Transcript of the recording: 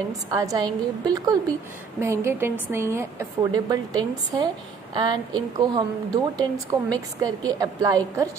आ जाएंगे। बिल्कुल भी महंगे टिंट्स नहीं है, अफोर्डेबल टिंट्स हैं। एंड इनको हम दो टिंट्स को मिक्स करके अप्लाई कर।